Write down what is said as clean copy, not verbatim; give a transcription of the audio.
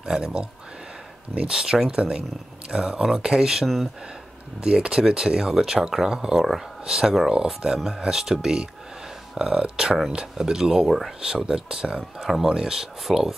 Animal needs strengthening. On occasion, the activity of a chakra or several of them has to be turned a bit lower so that harmonious flow.